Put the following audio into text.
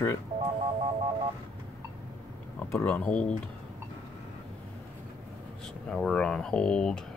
I'll put it on hold. So now we're on hold.